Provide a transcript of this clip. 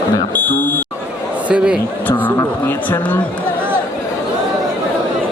আব্দুল সেভে run up নিয়েছেন।